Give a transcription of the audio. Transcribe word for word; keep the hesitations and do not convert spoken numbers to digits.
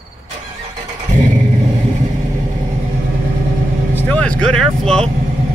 Still has good airflow.